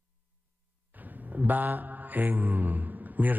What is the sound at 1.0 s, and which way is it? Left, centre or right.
Mantra, right.